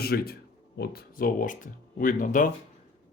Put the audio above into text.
Лежить. От, зауважте. Видно, да?